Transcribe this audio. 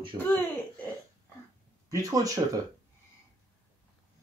Пить хочешь это?